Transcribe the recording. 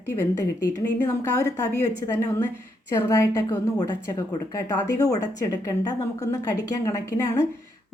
വെന്ത് കിട്ടിയിട്ടുണ്ട്. ഇനി നമുക്ക് ആ ഒരു തവി വെച്ച് തന്നെ ഒന്ന് ചെറുതായിട്ടൊക്കെ ഒന്ന് ഉടച്ചൊക്കെ കൊടുക്കാം കേട്ടോ. അധികം ഉടച്ചെടുക്കണ്ട, നമുക്കൊന്ന് കടിക്കാൻ കണക്കിനാണ്.